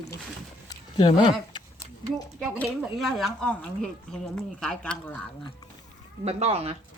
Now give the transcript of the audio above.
กินไหม ยุเจ้าก็เห็นบอกอีน่าหลังอ่องอันเห็ดขนมมีขายกลางตลาดนะ บันดองนะ